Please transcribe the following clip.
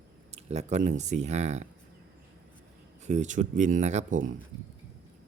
แล้วก็ 145 คือชุดวินนะครับผม